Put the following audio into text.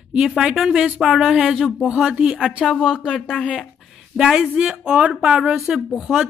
ये Phytone face powder है जो बहुत ही अच्छा वर्क करता है। गाइज ये और पाउडर से बहुत